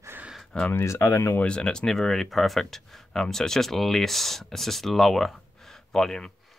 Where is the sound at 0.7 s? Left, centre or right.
Left.